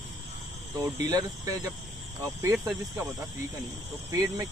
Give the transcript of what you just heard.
तो डीलर पे जब पेड सर्विस का बता, फ्री का नहीं, तो पेड में।